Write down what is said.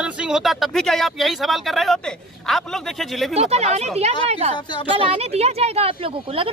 सिंह होता तब भी क्या आप यही सवाल कर रहे होते? आप लोग देखिए जिलेबी तो कल आने दिया जाएगा, कल आने दिया जाएगा आप लोगों को लग।